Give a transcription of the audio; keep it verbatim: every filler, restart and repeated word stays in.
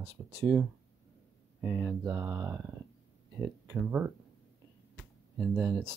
Split two, and uh, hit convert. And then it's